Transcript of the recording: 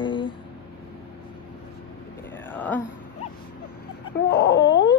Yeah. Whoa.